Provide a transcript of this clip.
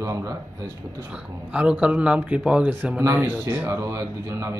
আমরা অ্যারেস্ট করতে সক্ষম হব। আরো কারোর নাম কি পাওয়া গেছে? মানে নাম এসছে, আরও এক দুজন নাম।